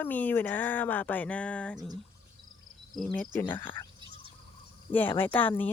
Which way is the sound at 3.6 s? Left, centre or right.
Centre.